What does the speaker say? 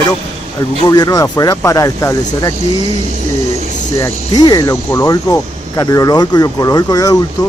Algún gobierno de afuera para establecer aquí se active el oncológico, cardiológico y oncológico de adultos.